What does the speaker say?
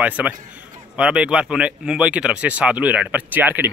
इस समय। और अब एक बार पुणे मुंबई की तरफ से सादलू राइड पर 4 के।